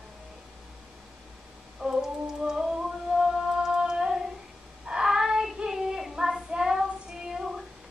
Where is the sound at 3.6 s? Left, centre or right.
Centre.